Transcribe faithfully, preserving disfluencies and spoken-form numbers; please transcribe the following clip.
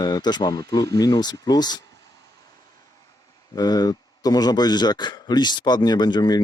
Też mamy plus, minus i plus. To można powiedzieć, jak liść spadnie, będziemy mieli.